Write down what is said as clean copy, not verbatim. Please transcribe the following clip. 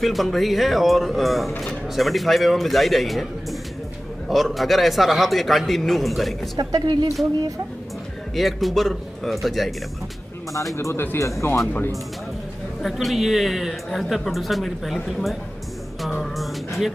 Film बन रही है और 75 mm में जा ही रही है और अगर ऐसा रहा तो ये कंटिन्यू हम करेंगे। कब तक रिलीज होगी ये फिल्म? ये अक्टूबर तक जाएगी लगभग। फिल्म बनाने की जरूरत ऐसी क्यों आन पड़ी? एक्चुअली ये as the producer मेरी पहली फिल्म है और ये।